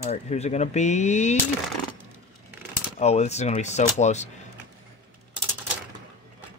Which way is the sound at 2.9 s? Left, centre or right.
Left.